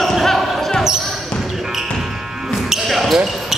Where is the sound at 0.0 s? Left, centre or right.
Centre.